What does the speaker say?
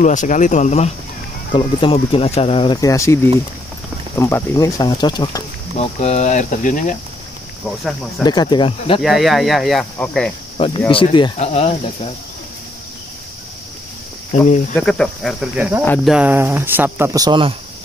Luas sekali teman-teman. Kalau kita mau bikin acara rekreasi di tempat ini sangat cocok. Mau ke air terjunnya nggak? Nggak usah, nggak usah. Dekat ya, Kang? Ya, oke. Oh, di situ ya? Dekat. Ini deket tuh air terjun. Ada Sapta Pesona.